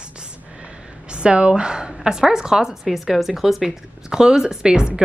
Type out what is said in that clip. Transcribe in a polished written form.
So as far as closet space goes and clothes space